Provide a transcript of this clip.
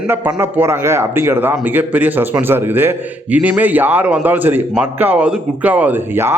என்ன பண்ண போகிறாங்க அப்படிங்கிறது தான் மிகப்பெரிய சஸ்பென்ஸாக இருக்குது. இனிமேல் யார் வந்தாலும் சரி, மட்காவது குட்காவது யார்.